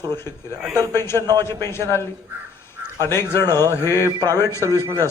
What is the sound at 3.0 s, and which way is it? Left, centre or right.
A man's voice, left.